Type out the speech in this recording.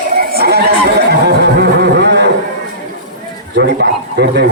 जोडी पहा, दुर्दैव.